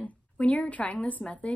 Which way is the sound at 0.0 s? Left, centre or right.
Left.